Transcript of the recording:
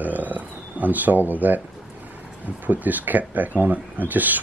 Unsolder that and put this cap back on it and just